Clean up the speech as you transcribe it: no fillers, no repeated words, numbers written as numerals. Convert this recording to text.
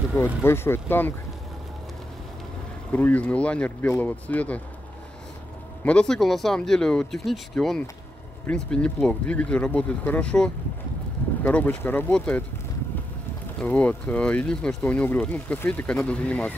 Такой вот большой танк, круизный лайнер белого цвета. Мотоцикл на самом деле вот, технически он в принципе неплох. Двигатель работает хорошо, коробочка работает. Вот. Единственное, что у него говорят, ну, косметикой надо заниматься.